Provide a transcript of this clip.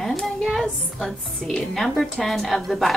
I guess. Let's see, number 10 of the Bible.